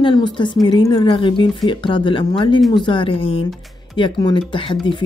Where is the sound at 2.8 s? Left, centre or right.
Centre.